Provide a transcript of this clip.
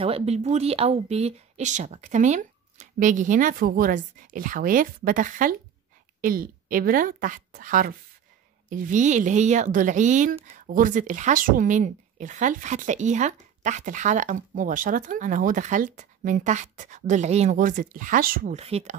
سواء بالبوري أو بالشبك. تمام. باجي هنا في غرز الحواف بدخل الإبرة تحت حرف الفي اللي هي ضلعين غرزة الحشو من الخلف، هتلاقيها تحت الحلقة مباشرة. أنا اهو دخلت من تحت ضلعين غرزة الحشو والخيط.